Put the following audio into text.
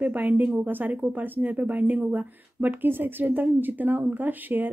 पे बाइंडिंग होगा, सारे को पार्टनर पे बाइंडिंग होगा, बट किस एक्सटेंट तक, जितना उनका शेयर।